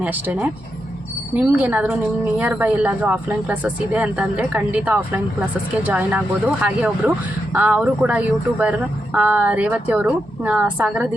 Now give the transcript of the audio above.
ಅಷ್ಟೇ. ನಿಮಗೇನಾದರೂ ನಿಮ್ಮ ನಿಯರ್ ಬೈ ಎಲ್ಲಾದರೂ ಆಫ್ಲೈನ್ ಕ್ಲಾಸಸ್ ಇದೆ ಅಂತಂದರೆ ಖಂಡಿತ ಆಫ್ಲೈನ್ ಕ್ಲಾಸಸ್ಗೆ ಜಾಯ್ನ್ ಆಗ್ಬೋದು. ಹಾಗೆ ಒಬ್ಬರು, ಅವರು ಕೂಡ ಯೂಟ್ಯೂಬರ್, ರೇವತಿ ಅವರು, ಸಾಗರದಿಂದ.